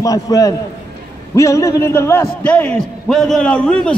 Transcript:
My friend. We are living in the last days where there are rumors.